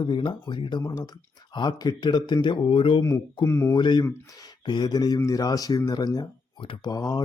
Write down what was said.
വീണ ഒരിടമാണത്. ആ കെട്ടിടത്തിന്റെ ഓരോ മുക്കും മൂലയും വേദനയും നിരാശയും നിറഞ്ഞ ഒരുപാട്.